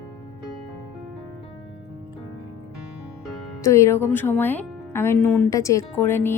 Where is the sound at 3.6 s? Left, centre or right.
Centre.